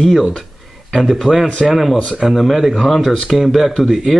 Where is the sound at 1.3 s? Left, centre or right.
Right.